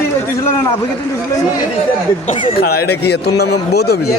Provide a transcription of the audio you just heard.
খাড়া, এটা কি তোর নামে বহুত অভিযোগ।